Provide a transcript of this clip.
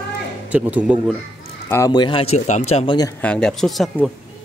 Chất một thùng bông luôn ạ. 12 triệu 800 bác nhá, hàng đẹp xuất sắc luôn.